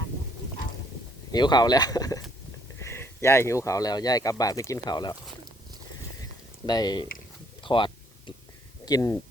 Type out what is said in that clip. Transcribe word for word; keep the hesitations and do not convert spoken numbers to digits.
หิวข้าวแล้ว ยายหิวข้าวแล้วยายกลับบ้านไปกินข้าวแล้ว ได้ ทอด กิน